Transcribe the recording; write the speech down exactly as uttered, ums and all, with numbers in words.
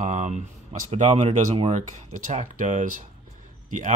Um, my speedometer doesn't work. The tach does. The